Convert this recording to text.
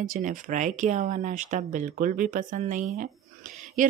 जिन्हें फ्राई किया हुआ नाश्ता बिल्कुल भी पसंद नहीं है। ये।